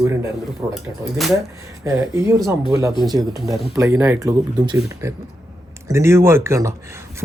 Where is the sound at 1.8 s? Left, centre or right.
Centre.